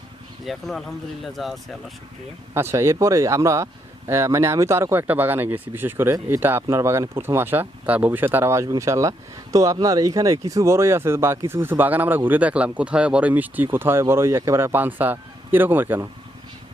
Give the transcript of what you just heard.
যে এখনও আলহামদুলিল্লাহ যা আছে আল্লাহ শুক্রিয়া। আচ্ছা, এরপরে আমরা মানে আমি তো আরও কয়েকটা বাগানে গেছি, বিশেষ করে এটা আপনার বাগানে প্রথম আসা, তার ভবিষ্যতে তারাও আসবে ইনশাআল্লাহ। তো আপনার এইখানে কিছু বড়ই আছে বা কিছু কিছু বাগান আমরা ঘুরে দেখলাম, কোথায় বড়ই মিষ্টি, কোথায় বড়ই একেবারে পানসা, এরকমের কেন?